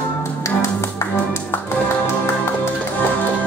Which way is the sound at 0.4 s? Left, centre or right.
Left.